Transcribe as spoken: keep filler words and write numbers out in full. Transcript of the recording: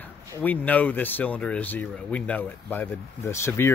We know this cylinder is zero. We know it by the, the severe